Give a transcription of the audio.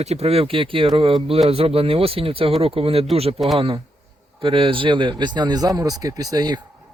Ті прививки, які були зроблені осінню цього року, вони дуже погано пережили весняні заморозки. Після їх.